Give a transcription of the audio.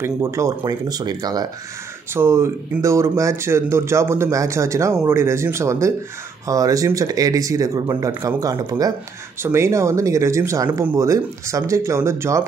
Spring பூட்டில் work பண்ணிக்கணும்னு சொல்லியிருக்காங்க. So இந்த ஒரு ஜாப் வந்து மேட்ச் ஆச்சுன்னா உங்களுடைய ரெஸ்யூம்ஸை வந்து resumes@adcrecruitment.comக்கு அனுப்புங்க. ஸோ மெயினாக வந்து நீங்கள் ரெஸ்யூம்ஸை அனுப்பும்போது சப்ஜெக்டில் வந்து ஜாப்